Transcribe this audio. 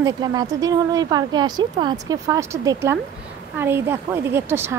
দেখলাম। এতদিন হলো এই পার্কে আসি, তো আজকে ফার্স্ট দেখলাম। আর এই দেখো এদিকে একটা।